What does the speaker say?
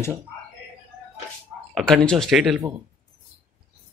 అక్కడి నుంచో స్ట్రైట్ వెళ్ళిపో.